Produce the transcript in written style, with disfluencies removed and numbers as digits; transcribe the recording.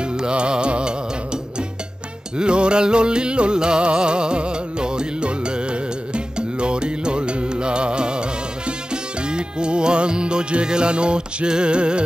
La. Lora, loli, lola, lori, lole, lori, lola. Y cuando llegue la noche.